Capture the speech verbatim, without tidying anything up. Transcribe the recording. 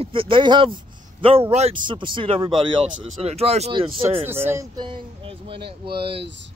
They have their rights supersede everybody else's, and it drives me Well, it's, it's the insane, man. same thing as when it was.